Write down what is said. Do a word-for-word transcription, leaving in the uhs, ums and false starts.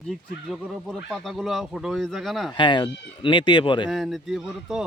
জিগ ছিদ্র করার পরে পাতাগুলো ফটো হয়ে যায় না? হ্যাঁ, নেতিয়ে পড়ে। হ্যাঁ, নেতিয়ে পরে তো।